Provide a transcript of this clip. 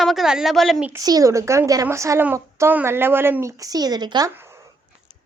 നമുക്ക് നല്ലപോലെ മിക്സ് ചെയ്ത് കൊടുക്കാം. ഗരം മസാല മൊത്തം നല്ലപോലെ മിക്സ് ചെയ്തെടുക്കാം.